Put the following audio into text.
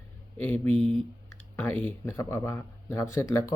ABRA นะครับ ABRA นะครับ เสร็จแล้วก็